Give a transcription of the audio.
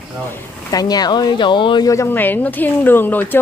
Cả nhà ơi, trời ơi, vô trong này nó thiên đường đồ chơi.